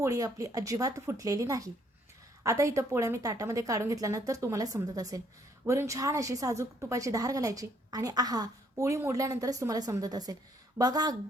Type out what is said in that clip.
पोळी आपली अजिबात फुटलेली नाही. आता इथं पोळ्या मी ताटामध्ये काढून घेतल्यानंतर तुम्हाला समजत असेल. वरून छान अशी साजूक तुपाची धार घालायची आणि आहा, पोळी मोडल्यानंतरच तुम्हाला समजत असेल. बघा.